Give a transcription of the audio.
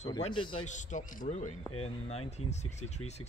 So when did they stop brewing? In 1963,